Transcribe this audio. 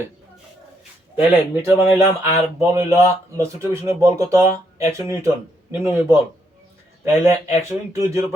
তাহলে মিটার বানাইলাম। আর বল হইল ছোট পিস্টনের বল কত? 100 নিউটন নিম্নগামী বল। তাহলে 100 ইন্টু 0।